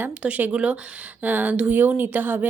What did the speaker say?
তো সেগুলো ধুয়েও নিতে হবে।